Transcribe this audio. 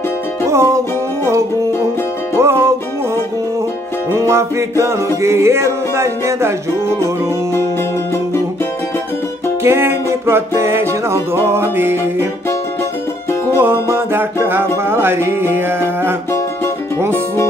Ogum, Ogum, Ogum, Ogum, um africano guerreiro das lendas de Olorum. Quem me protege não dorme, comanda a cavalaria com sua.